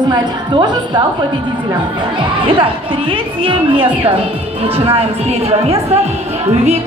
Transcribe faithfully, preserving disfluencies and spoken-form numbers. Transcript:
Узнать, кто же стал победителем. Итак, третье место. Начинаем с третьего места.